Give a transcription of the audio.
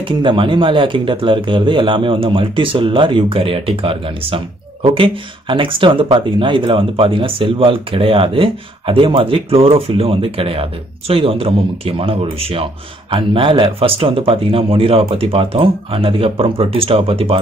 Kingdom Animalia கிங்டத்தில் இருக்கிறது எல்லாமே வந்து multi cellular eukaryotic organism. Okay, and next வந்து பார்த்தீங்கன்னா இதில் வந்து பார்த்தீங்கன்னா செல்வால் கிடையாது, அதே மாதிரி குளோரோஃபில்லும் வந்து கிடையாது. ஸோ இது வந்து ரொம்ப முக்கியமான ஒரு விஷயம். அண்ட் மேலே ஃபர்ஸ்ட் வந்து பார்த்தீங்கன்னா மொனிராவை பற்றி பார்த்தோம். அண்ட் அதுக்கப்புறம் புரோட்டிஸ்டாவை பற்றி பார்த்தோம்.